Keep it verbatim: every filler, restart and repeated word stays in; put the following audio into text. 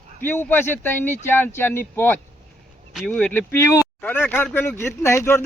પીવું પડશે ત્રણ ની ચાર, ચાર ની પાંચ. પીવું એટલે પીવું. ખરેખર પેલું ગીત નહીં જોરદાર.